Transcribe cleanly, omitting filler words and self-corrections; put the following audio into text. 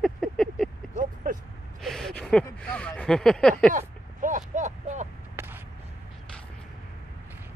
No push.